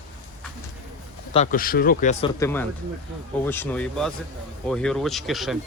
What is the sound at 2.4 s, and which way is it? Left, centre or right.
Speech, centre.